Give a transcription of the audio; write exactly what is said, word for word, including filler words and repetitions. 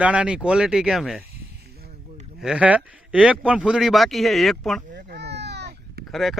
દાણાની quality કેમ હે? હે, એક પણ ફૂદડી બાકી છે? એક પણ? ખરેખર.